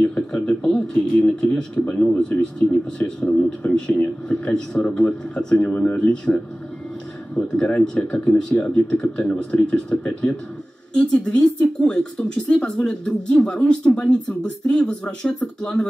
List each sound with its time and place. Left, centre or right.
0.0 s speech: centre